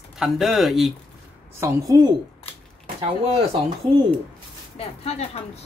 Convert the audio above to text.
Thunder อีก 2 คู่ Shower 2 คู่ แบบถ้าจะทำ